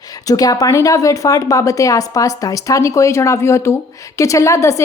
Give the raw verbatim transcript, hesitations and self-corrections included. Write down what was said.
જોકે આ પાણીના વેડફાટ બાબતે આસપાસના સ્થાનિકોએ જણાવ્યું હતું કે છેલ્લા દસેક